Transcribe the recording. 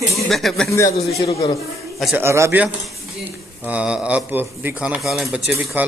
बहंदे तुम शुरू करो। अच्छा राबिया, आप भी खाना खा लें, बच्चे भी खा।